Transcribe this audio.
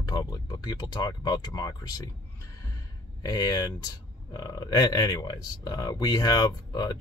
Republic, but people talk about democracy. And anyways, we have